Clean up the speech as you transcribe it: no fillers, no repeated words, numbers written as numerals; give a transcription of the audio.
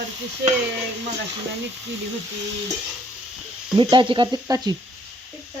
शेंग मगाशी मी नीट केली होती. मिठाची का तिखटाची?